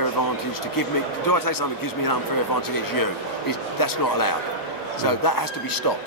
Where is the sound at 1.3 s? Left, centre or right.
Left.